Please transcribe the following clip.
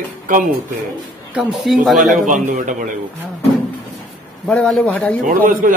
कम होते हैं, कम सींग वाले को बांध दो बेटा, बड़े को। हाँ, बड़े वाले को हटाइए, छोड़ दो इसको।